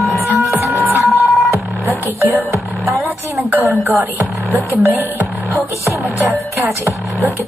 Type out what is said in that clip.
Tell me, tell me, tell me. Look at you, 빨라지는 걸음걸이. Look at me, 호기심을 자극하지. Look at